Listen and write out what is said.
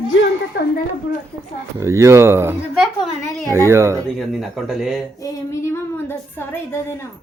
ಅಜ್ಜು ಅಂತ ತಂದೆಲ್ಲ ಬಿಡು 10,000. ಅಯ್ಯೋ. ಇರ್ಬೇಕು ಮನೇಲಿ. ಅಯ್ಯೋ, ಈಗ ನಿನ್ನ ಅಕೌಂಟಲ್ಲಿ ಮಿನಿಮಮ್ ಒಂದ್ 10,000 ಇದ್ದದೇನೋ.